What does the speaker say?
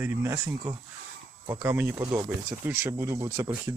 Рівнесенько, поки мені подобається. Тут ще буду, бо це прохід.